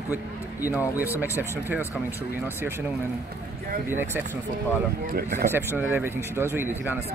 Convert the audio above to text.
With, you know, we have some exceptional players coming through. You know, Saoirse Noonan can be an exceptional footballer. She's exceptional at everything she does, really, to be honest.